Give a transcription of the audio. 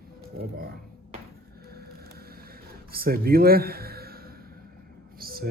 Опа. Все біле. Все.